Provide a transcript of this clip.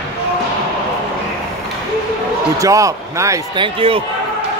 Good job. Nice. Thank you.